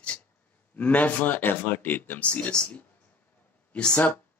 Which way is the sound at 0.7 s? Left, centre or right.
Left.